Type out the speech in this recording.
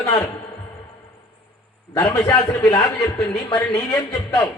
ధర్మశాస్త్రం ఇలాగ చెప్తుంది, మరి నీవేం చెప్తావు?